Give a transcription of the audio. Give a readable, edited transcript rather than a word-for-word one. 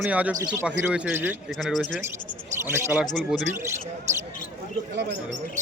আজও কিছু পাখি রয়েছে, এই যে এখানে রয়েছে অনেক কালারফুল বদ্রি।